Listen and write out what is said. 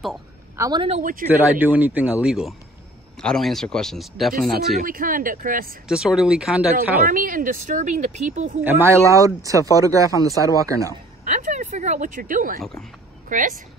I want to know what you're doing. Did I do anything illegal? I don't answer questions. Definitely not to you. Disorderly conduct, Chris. Disorderly conduct, how? You're alarming and disturbing the people who are here. Am I allowed to photograph on the sidewalk or no? I'm trying to figure out what you're doing. Okay. Chris?